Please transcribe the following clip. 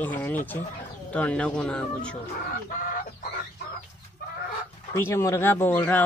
हैं नीचे, तो अंडों को ना कुछ हो। पीछे मुर्गा बोल रहा।